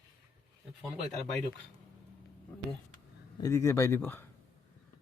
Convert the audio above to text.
Phone করি তার বাইরে, এদিকে বাইরে।